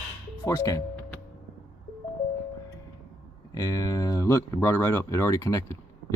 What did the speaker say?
FORScan. And look, it brought it right up. It already connected.